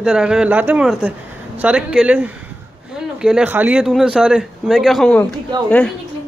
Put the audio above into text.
इधर आ गए लाते मारते सारे केले केले खा लिए तूने सारे, मैं क्या खाऊंगा?